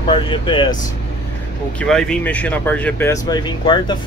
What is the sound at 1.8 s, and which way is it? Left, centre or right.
Speech, centre.